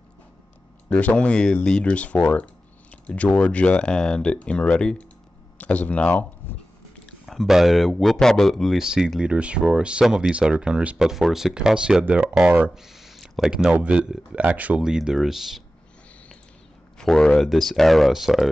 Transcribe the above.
There's only leaders for Georgia and Imereti as of now, but we'll probably see leaders for some of these other countries. But for Circassia, there are like no actual leaders for this era. So